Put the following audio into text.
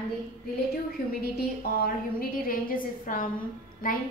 And the relative humidity or humidity ranges is from 9.